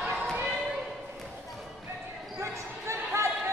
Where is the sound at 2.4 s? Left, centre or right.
Right.